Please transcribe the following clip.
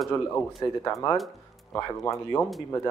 رجل أو سيدة أعمال. رحبوا معنا اليوم بمدام.